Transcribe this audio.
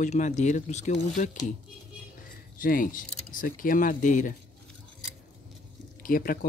De madeira dos que eu uso aqui. Gente, isso aqui é madeira que é para